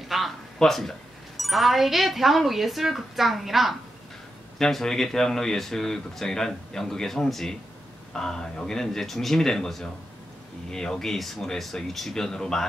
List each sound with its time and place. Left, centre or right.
0.1 s a sound: centre
0.6 s speech: centre
4.6 s speech: centre